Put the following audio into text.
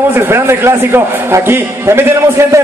Estamos esperando el clásico aquí. También tenemos gente.